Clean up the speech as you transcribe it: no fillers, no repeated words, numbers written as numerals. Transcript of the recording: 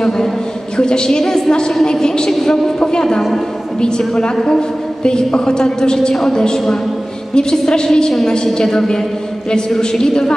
I chociaż jeden z naszych największych wrogów powiadał: bijcie Polaków, by ich ochota do życia odeszła. Nie przestraszyli się nasi dziadowie, lecz ruszyli do walki.